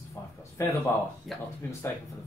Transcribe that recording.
5 cost. Feather Boa. Yep. Not to be mistaken for the